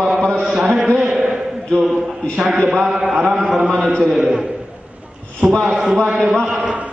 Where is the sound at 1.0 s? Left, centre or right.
Centre.